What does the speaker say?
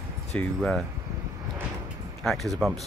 to act as a bump.